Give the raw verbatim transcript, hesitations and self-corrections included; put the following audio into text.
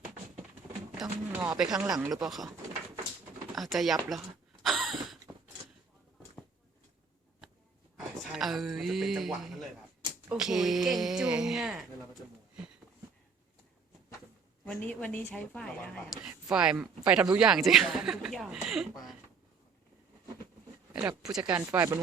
ต้องงอไปข้างหลังหรือเปล่าคะ อาจจะยับแล้วค่ะ อ่าใช่ครับ เอ้ย มันจะเป็นจังหวะนั้นเลยครับ โอ้โหเก่งจุงอ่ะ แล้วเราก็จะม้วน วันนี้วันนี้ใช้ฝ่ายได้อะ ฝ่ายฝ่ายทำทุกอย่างจริง ทำทุกอย่าง ระดับผู้จัดการฝ่ายบำรุง